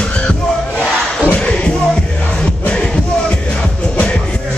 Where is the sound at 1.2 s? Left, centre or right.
Left.